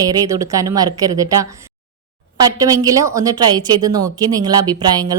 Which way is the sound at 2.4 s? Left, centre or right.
Centre.